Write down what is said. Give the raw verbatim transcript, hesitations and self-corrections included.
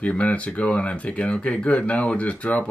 Few minutes ago, and I'm thinking, okay, good, now we'll just drop